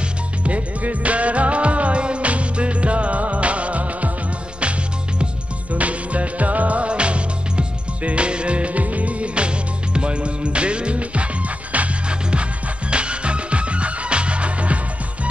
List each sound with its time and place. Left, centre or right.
0.4 s music: right
5.7 s music: right